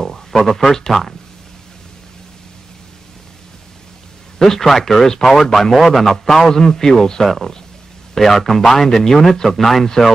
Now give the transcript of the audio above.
For the first time. This tractor is powered by more than 1,000 fuel cells. They are combined in units of 9 cells.